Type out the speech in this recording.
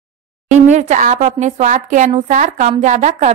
हरी मिर्च आप अपने स्वाद के अनुसार कम ज़्यादा कर।